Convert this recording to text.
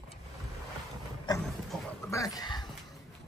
And then pop up the back.